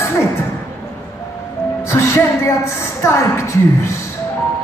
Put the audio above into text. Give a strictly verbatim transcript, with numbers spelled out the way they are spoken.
Plötsligt så kände jag ett starkt ljus.